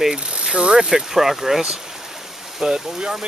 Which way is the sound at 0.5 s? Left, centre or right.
Right.